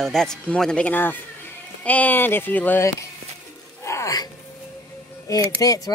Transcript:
That's more than big enough. And if you look, it fits.